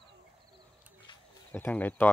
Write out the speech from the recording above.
ไปทางไหนต่อ